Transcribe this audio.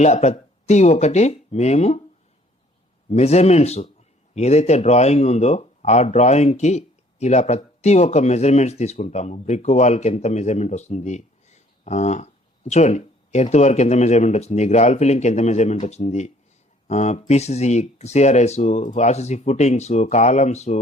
ఇలా ప్రతి ఒక్కటి మేము మెజర్మెంట్స్ ఏదైతే డ్రాయింగ్ ఉందో ఆ డ్రాయింగ్కి ఇలా ప్రతి ఒక్క మెజర్మెంట్స్ తీసుకుంటాము. బ్రిక్ వాల్కి ఎంత మెజర్మెంట్ వస్తుంది, చూడండి, ఎర్త్ వర్క్ ఎంత మెజర్మెంట్ వచ్చింది, గ్రావెల్ ఫిల్లింగ్కి ఎంత మెజర్మెంట్ వచ్చింది, PCC, CRS, RCC footings, columns.